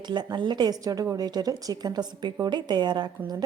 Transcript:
നല്ല ടേസ്റ്റോട് കൂടിയിട്ടൊരു chicken recipe കൂടി തയ്യാറാക്കുന്നുണ്ട്.